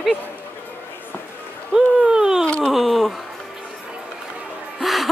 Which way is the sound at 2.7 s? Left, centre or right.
Centre.